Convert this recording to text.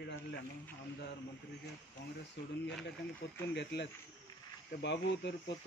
आसले न्हू आमदार मंत्री जे काँग्रेस सोडून गेल्ले तांकां परतून घेतलेच. ते बाबू तर परतून.